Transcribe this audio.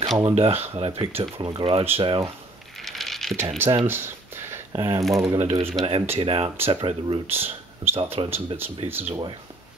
Colander that I picked up from a garage sale for 10 cents. And what we're going to do is we're going to empty it out, separate the roots, and start throwing some bits and pieces away.